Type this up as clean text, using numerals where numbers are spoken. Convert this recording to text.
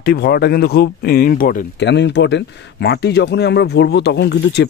মাটি ভরাটা কিন্তু খুব ইম্পর্টেন্ট। কেন ইম্পর্টেন্ট? মাটি যখনই আমরা ভরবো তখন কিন্তু।